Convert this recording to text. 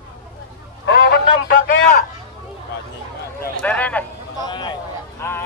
Hồ Văn Năm Pă Kê. Đây, đây, này.